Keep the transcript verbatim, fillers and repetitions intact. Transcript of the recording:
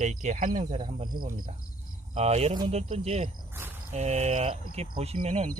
이렇게 한능사를 한번 해봅니다. 아, 여러분들도 이제 에, 이렇게 보시면은.